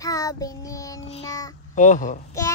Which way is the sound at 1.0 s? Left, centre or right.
Centre.